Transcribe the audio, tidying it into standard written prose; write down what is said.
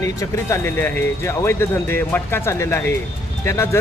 चक्री चाललेली आहे, जे अवैध धंदे, मटका चाललेला आहे, त्यांना जर